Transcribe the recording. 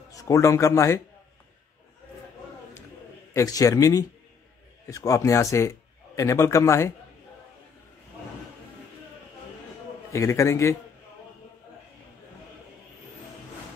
Scroll down करना है, एक्सशेयर mini, इसको आपने यहाँ से एनेबल करना है, एग्री करेंगे।